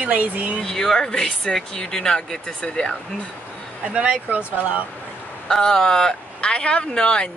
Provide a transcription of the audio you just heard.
Lazy. You are basic. You do not get to sit down. I bet my curls fell out. I have none.